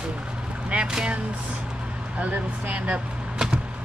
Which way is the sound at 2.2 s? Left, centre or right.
Right.